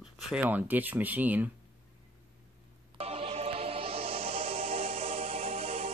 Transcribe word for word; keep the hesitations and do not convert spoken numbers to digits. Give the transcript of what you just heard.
Trail and ditch machine.